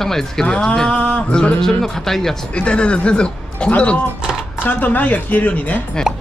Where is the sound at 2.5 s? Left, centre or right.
Left.